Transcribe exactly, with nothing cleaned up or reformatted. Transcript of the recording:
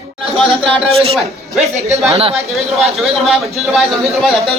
सोळा, सतरा, अठरा, वीस रुपये, वीस, एकवीस, बावीस रुपये, तेवीस रुपये, चोवीस रुपये, पंचवीस रुपये, सव्वीस रुपये, सत्तावीस.